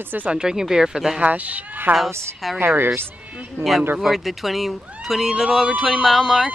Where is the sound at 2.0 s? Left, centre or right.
Centre.